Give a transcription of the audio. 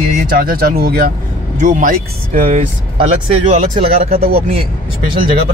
ये चार्जर चालू हो गया। जो माइक अलग से लगा रखा था वो अपनी स्पेशल जगह पर।